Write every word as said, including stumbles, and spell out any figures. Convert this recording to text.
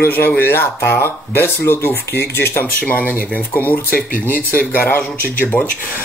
Leżały lata bez lodówki, gdzieś tam trzymane, nie wiem, w komórce, w piwnicy, w garażu czy gdzie bądź.